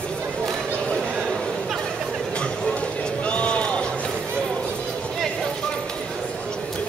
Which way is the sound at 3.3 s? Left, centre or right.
Left.